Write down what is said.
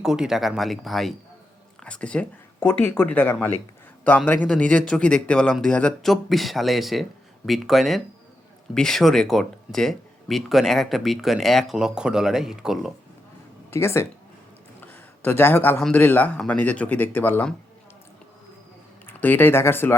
কোটি টাকার মালিক ভাই, আজকে সে কোটি কোটি টাকার মালিক। তো আমরা কিন্তু নিজের চোখেই দেখতে পেলাম 2024 সালে এসে বিটকয়েনের বিশ্ব রেকর্ড, যে বিটকয়েন এক একটা বিটকয়েন 1 লক্ষ ডলারে হিট করলো, ঠিক আছে? তো যাই হোক, আলহামদুলিল্লাহ আমরা নিজের চোখেই দেখতে পারলাম। তো এটাই দেখার ছিল।